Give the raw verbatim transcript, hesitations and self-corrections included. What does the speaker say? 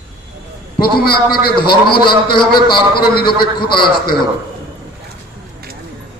প্রথমে আপনাকে ধর্ম জানতে হবে, তারপরে নিরপেক্ষতায় আসতে হবে।